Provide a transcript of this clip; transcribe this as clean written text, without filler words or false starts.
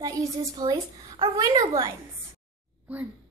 That uses pulleys are window blinds. 1.